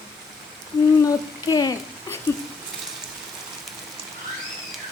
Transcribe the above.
Okay.